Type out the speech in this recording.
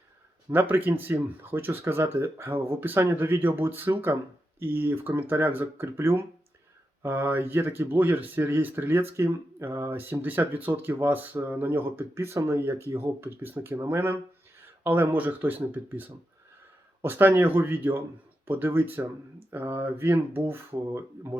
Наприкінці хочу сказати, в описанні до відео буде ссылка і в коментарях закріплю. Є такий блогер Сергій Стрілецький. 70% вас на нього підписані, як і його підписники на мене. Але може, хтось не підписан. Останнє його відео, подивіться, він був, може.